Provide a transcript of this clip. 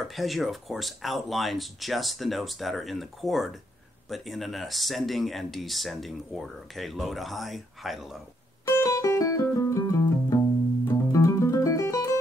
Arpeggio, of course, outlines just the notes that are in the chord, but in an ascending and descending order, okay? Low to high, high to low.